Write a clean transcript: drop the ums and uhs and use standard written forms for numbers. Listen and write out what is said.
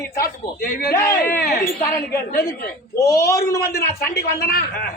சாப்பிட்டு போ. தெய்வமே. டேய், எதுக்கு தரேன்னு கேளு. எதுக்கு? போருன்னு வந்து நான் சண்டைக்கு வந்தனா.